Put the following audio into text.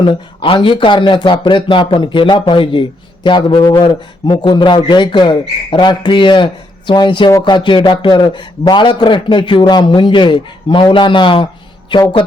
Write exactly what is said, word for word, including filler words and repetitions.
अंगीकारण्याचा प्रयत्न आपण केला पाहिजे. त्याचबरोबर मुकुंदराव जयकर, राष्ट्रीय स्वयंसेवकाचे डॉक्टर बाळकृष्ण शिवराम मुंजे, मौलाना शौकत.